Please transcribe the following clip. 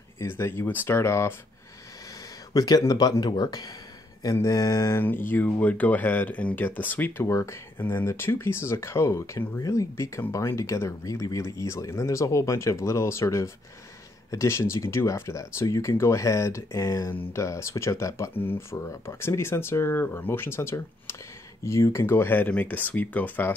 is that you would start off with getting the button to work, and then you would go ahead and get the sweep to work, and then the two pieces of code can really be combined together really, really easily. And then there's a whole bunch of little sort of additions you can do after that. So you can go ahead and switch out that button for a proximity sensor or a motion sensor. You can go ahead and make the sweep go faster.